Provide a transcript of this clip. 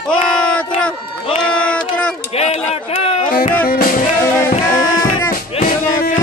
Otro, otro. Que la cague, que la cague, que la cague.